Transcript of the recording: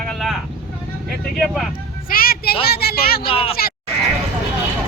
ಆಗಲ್ಲ. ಏ ತೆಗಿಯಪ್ಪ. ಸರ್, ತೆಗೆಯೋದಲ್ಲ, ಒಂದ್ ನಿಮಿಷ.